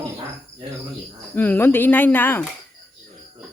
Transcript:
Ừ, muốn tí này nào.